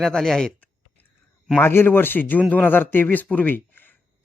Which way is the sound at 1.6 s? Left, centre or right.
Left.